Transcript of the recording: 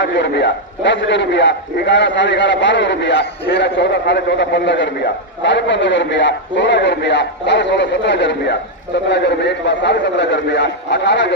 5,000 रुपया, 10,000 रुपया, 11, 11.5, 12 रुपया, 13, 14, 14.5, 15,000 रुपया, 15,500 रुपया, 16,000 रुपया, 16.5, 17,000 रुपया, 17,000 रुपया एक बार, 17,500 रुपया, 18,000।